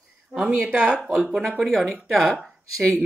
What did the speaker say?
আমি এটা কল্পনা করি অনেকটা সেই।